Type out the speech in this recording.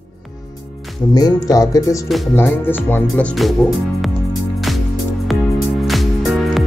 The main target is to align this OnePlus logo.